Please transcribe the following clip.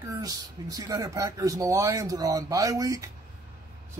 You can see down here, Packers and the Lions are on bye week.